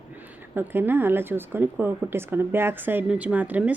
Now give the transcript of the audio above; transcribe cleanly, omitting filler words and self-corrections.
ఓకేనా? అలా చూసుకొని కుట్టేసుకోండి. బ్యాక్ సైడ్ నుంచి మాత్రమే.